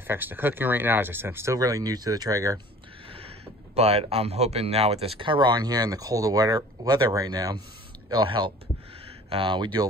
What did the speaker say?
Affects the cooking right now. As I said, I'm still really new to the Traeger, but I'm hoping now with this cover on here and the colder weather right now, it'll help. We do a